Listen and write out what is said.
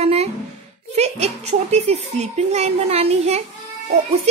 है। फिर एक छोटी सी स्लीपिंग लाइन बनानी है और उसी।